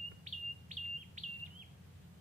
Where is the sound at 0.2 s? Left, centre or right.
Right.